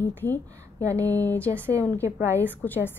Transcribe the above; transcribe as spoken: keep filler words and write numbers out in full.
थी, यानी जैसे उनके प्राइस कुछ ऐसे।